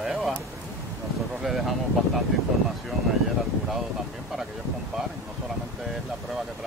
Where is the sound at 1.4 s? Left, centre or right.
Centre.